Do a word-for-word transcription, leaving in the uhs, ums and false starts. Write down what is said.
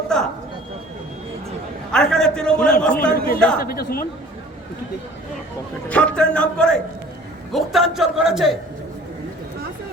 আর এখানে তৃণমূলের মস্তান গুন্ডা ছাত্রের নাম করে মুক্তাঞ্চল করেছে।